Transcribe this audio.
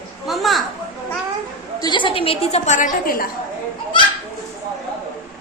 Mamma, तुझ्यासाठी मेथीचा पराठा केला.